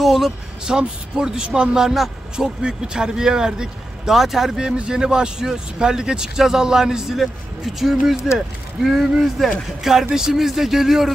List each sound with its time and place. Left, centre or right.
0.0 s speech: centre
0.7 s a man's voice: centre
4.6 s a man's voice: centre